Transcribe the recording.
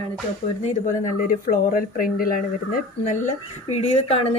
Top വരുന്നത്. ഇതുപോലെ നല്ലൊരു ഫ്ലോറൽ പ്രിന്റിലാണ് വരുന്നത്. നല്ല വീഡിയോ കാണുന്ന.